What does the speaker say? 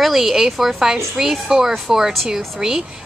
Early A4534423.